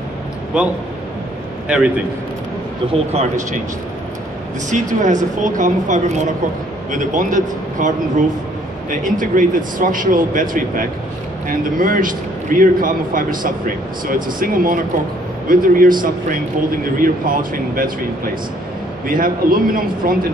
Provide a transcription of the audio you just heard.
Well, everything. The whole car has changed. The C2 has a full carbon fiber monocoque with a bonded carbon roof, an integrated structural battery pack, and a merged rear carbon fiber subframe. So it's a single monocoque with the rear subframe holding the rear powertrain and battery in place. We have aluminum front and